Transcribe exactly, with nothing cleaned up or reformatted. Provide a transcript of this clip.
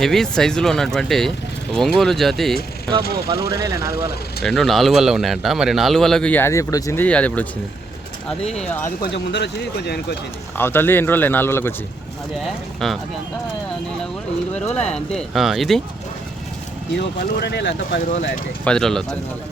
Heavy సైజులో ఉన్నటువంటి ఒంగోలు జాతి. పళ్ళు కూడా నాలుగు వాళ్ళకి. రెండు నాలుగు వల్ల ఉన్నాయంట. మరి నాలుగు వాళ్ళకు యాది ఎప్పుడు వచ్చింది, యాది ఎప్పుడు వచ్చింది? అది అది కొంచెం ముందర వచ్చింది, కొంచెం వెనక వచ్చింది. అవతలది ఎన్ని రోజులు నాలుగు వాళ్ళకి వచ్చి? అదే. ఆ. అది అంతా నెల కూడా ఇరవై రోజులే అంతే. ఆ, ఇది ఇది ఒక పళ్ళు కూడా నెల అంతా పది రోజులు అంతే. పది రోజులు అవుతుంది.